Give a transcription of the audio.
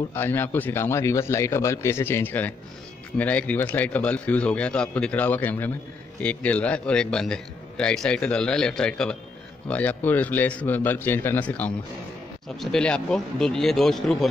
आज मैं आपको सिखाऊंगा रिवर्स लाइट का बल्ब कैसे चेंज करें। मेरा एक रिवर्स लाइट का बल्ब फ्यूज़ हो गया, तो आपको दिख रहा होगा कैमरे में एक जल रहा है और एक बंद है। राइट साइड का जल रहा है, लेफ्ट साइड का बल्ब। तो आज आपको replace bulb change करना सिखाऊंगा। सबसे पहले आपको ये दो स्क्रू खोल।